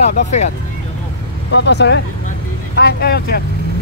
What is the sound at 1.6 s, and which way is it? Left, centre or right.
Speech, left.